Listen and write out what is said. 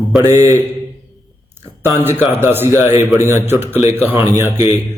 بڑے طنز کردا سیگا ایہہ، بڑیاں چٹکلے کہانیاں کہ۔